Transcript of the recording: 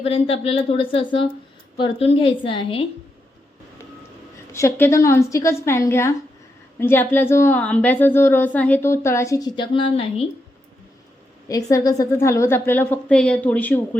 पर्यंत आपल्याला थोडंसं असं परतून घ्यायचं आहे. शक्यतो नॉनस्टिकच पॅन घ्या, म्हणजे आपला जो आंब्याचा जो रस आहे तो तळाशी चिटकणार नाही. एकसारखं सतत हलवत आपल्याला फक्त याच्यात थोडीशी उकळी.